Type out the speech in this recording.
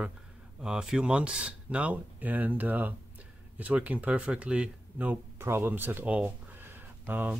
a few months now, and it's working perfectly, no problems at all.